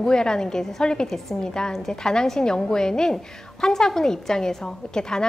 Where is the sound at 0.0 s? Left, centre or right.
Left.